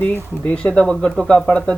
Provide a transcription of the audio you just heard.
ದೇಶದ ಒಗ್ಗಟ್ಟು ಕಾಪಾಡ್ತದೆ.